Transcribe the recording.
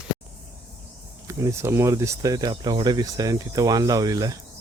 आणि समोर दिसतंय ते आपल्या होड्या दिसतंय आणि तिथं वाण लावलेलं आहे.